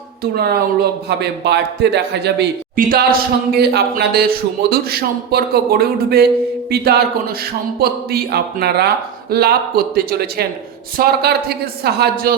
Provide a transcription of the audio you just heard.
তুলনামূলকভাবে বাড়তে দেখা যাবে। পিতার সঙ্গে আপনাদের সুমধুর সম্পর্ক গড়ে উঠবে। পিতার কোনো সম্পত্তি আপনারা লাভ করতে চলেছেন। সরকার থেকে সাহায্য।